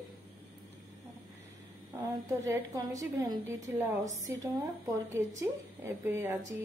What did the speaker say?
ତ ରେଟ୍ କମିଛି। ଭେଣ୍ଡି ଥିଲା 80 ଟଙ୍କା ପର କେଜି, ଏବେ ଆଜି।